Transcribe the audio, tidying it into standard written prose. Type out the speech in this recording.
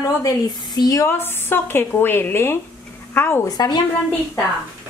Lo delicioso que huele. ¡Au! Está bien blandita.